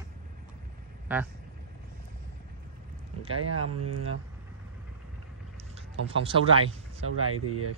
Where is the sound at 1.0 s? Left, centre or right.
Centre.